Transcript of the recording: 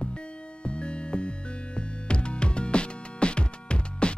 (no speech)